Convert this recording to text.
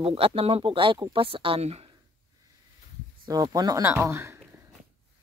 Bugat naman po ay kog pasan. So puno na oh.